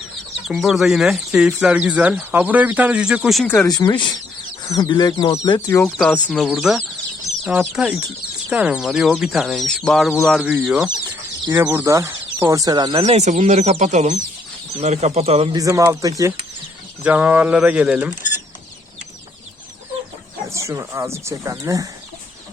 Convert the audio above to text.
Bakın burada yine keyifler güzel. Ha, buraya bir tane cüce koşin karışmış. Black Motlet yoktu aslında burada. Hatta iki tane mi var? Yok, bir taneymiş. Barbular büyüyor. Yine burada porselenler. Neyse, bunları kapatalım. Bunları kapatalım. Bizim alttaki canavarlara gelelim. Evet, şunu azıcık çek anne.